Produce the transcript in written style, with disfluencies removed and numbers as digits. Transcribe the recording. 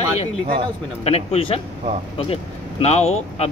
लिखा है ना उसमें number. Connect position. हाँ। ओके, now अब।